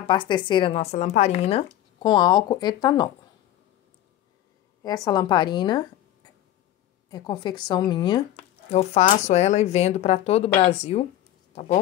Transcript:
Abastecer a nossa lamparina com álcool etanol. Essa lamparina é confecção minha, eu faço ela e vendo para todo o Brasil, tá bom?